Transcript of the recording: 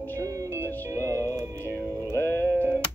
Truest love you'll ever.